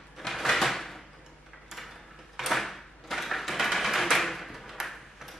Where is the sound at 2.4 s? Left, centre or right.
Centre.